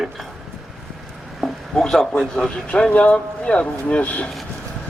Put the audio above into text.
Bóg zapłać za życzenia, ja również.